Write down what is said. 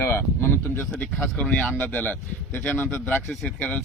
म्हणून तुमच्यासाठी खास करून हे अंदाज दिला. त्याच्यानंतर द्राक्ष शेतकऱ्याला.